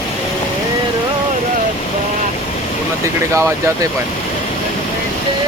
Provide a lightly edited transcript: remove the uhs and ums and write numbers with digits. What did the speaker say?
पूर्ण तिकडे गावात जाते पाणी.